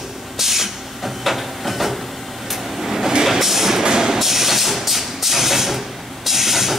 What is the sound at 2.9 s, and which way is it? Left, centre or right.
Train, centre.